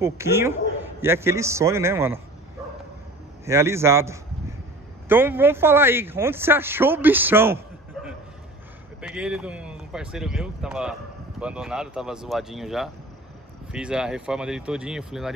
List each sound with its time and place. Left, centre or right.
0.0 s a man's voice: centre
3.4 s a man's voice: centre